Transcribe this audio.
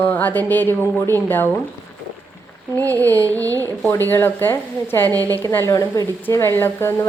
അതിന്റെ എരിവും കൂടി ഉണ്ടാവും. ഇനി ഈ പൊടികളൊക്കെ ചേനയിലേക്ക് നല്ലോണം പിടിച്ച് വെള്ളമൊക്കെ ഒന്ന്